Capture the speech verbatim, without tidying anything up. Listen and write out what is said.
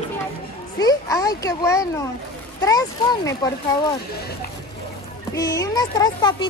¿Sí? Ay, qué bueno. Tres ponme, por favor. Y unas tres papitas.